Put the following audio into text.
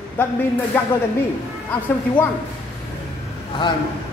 That means younger than me. I'm 71.